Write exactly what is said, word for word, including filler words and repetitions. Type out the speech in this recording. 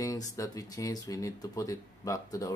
Things that we change, we need to put it back to the